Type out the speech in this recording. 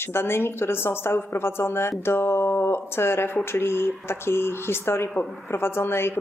Danymi, które zostały wprowadzone do CRF-u, czyli takiej historii prowadzonej.